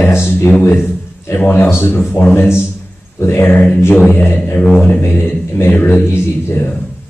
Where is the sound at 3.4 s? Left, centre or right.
Left.